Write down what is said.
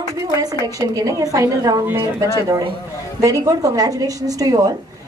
भी हुए सिलेक्शन के ना, ये फाइनल राउंड में बच्चे दौड़े। Very good, congratulations to you all.